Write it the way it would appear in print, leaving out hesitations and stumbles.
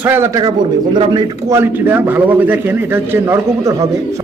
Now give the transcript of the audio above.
6000 টাকা পড়বে। বন্ধুরা, আপনি কোয়ালিটিটা ভালোভাবে দেখেন, এটা হচ্ছে নরকবুতর হবে।